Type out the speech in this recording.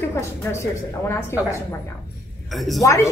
You a question. No, seriously, I want to ask you a question right now. Why did